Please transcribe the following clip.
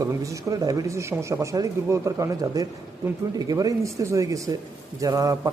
করবেন। বিশেষ করে ডায়াবেটিসের সমস্যা বা শারীরিক দুর্বলতার কারণে যাদের টুনটুনিটি একেবারেই নিস্তেজ হয়ে গেছে, যারা।